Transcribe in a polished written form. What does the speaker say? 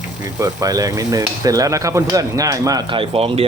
เปิดไฟแรงนิดนึง เสร็จแล้วนะครับเพื่อนๆ ง่ายมากไข่ฟองเดียว